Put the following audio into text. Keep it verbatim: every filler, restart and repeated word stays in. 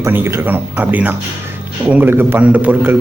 பண்ணிக்கிட்டு இருக்கணும் அப்படின்னா உங்களுக்கு பன்னெண்டு பொருட்கள்.